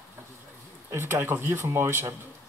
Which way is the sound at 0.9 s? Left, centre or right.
Right.